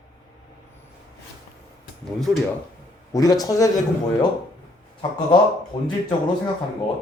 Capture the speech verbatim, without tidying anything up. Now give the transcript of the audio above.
뭔 소리야? 우리가 찾아야 될 건 뭐예요? 작가가 본질적으로 생각하는 것.